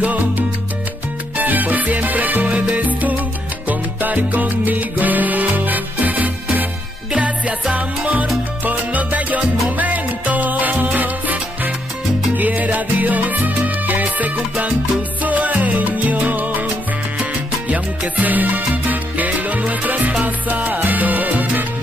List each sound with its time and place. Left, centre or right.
0.0 s music: right
1.4 s salsa music: right
3.6 s music: right
8.6 s salsa music: right